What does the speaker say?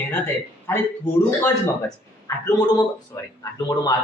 મહેનતે ખાલી થોડુંક જ મગજ, આટલું મોટું મગજ, સોરી, આટલું મોટું.